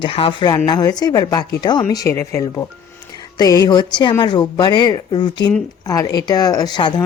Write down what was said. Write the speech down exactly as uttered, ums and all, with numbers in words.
Half রান্না হয়েছে, এবার বাকিটাও আমি সেরে ফেলবো। তো এই হচ্ছে আমার রোববারের রুটিন। আর এটা সাধারণ।